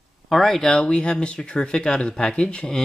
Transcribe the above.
Alright, we have Mr. Terrific out of the package,